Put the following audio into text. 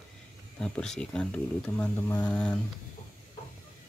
Kita bersihkan dulu teman-teman.